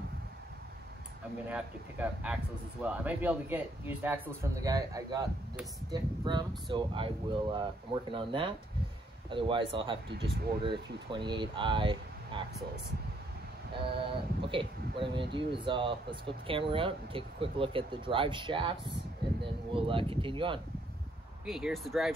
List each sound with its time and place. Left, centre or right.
1.5 s a man's voice: centre
8.1 s speech: centre
10.0 s speech: right
10.6 s speech: centre
13.7 s speech: centre
21.5 s speech: centre